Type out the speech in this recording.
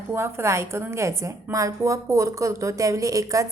मालपुआ fry करून घ्यायचा आहे. मालपुआ पोर करतो त्यावेळी एकाच.